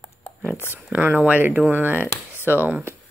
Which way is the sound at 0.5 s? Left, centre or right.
Left.